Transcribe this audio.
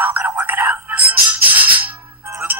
All gonna work it out, you'll see.